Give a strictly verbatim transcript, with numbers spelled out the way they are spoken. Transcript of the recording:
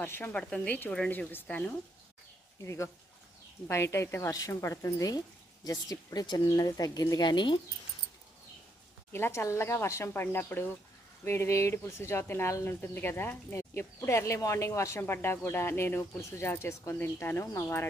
వర్షం పడుతుంది చూడండి, చూపిస్తాను. ఇదిగో బయట అయితే వర్షం పడుతుంది. జస్ట్ ఇప్పుడే చిన్నది తగ్గింది. కానీ ఇలా చల్లగా వర్షం పడినప్పుడు వేడి వేడి పులుసు జావ తినాలని ఉంటుంది కదా. నేను ఎప్పుడు ఎర్లీ మార్నింగ్ వర్షం పడ్డా కూడా నేను పులుసు జావ చేసుకొని తింటాను. మా వారు.